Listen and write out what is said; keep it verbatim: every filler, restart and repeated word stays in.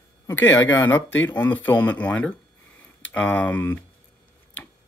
Okay, I got an update on the filament winder. Um,